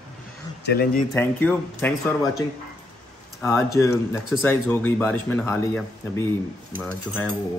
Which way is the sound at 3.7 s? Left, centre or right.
Centre.